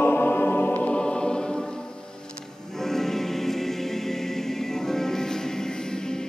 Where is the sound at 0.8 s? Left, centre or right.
Centre.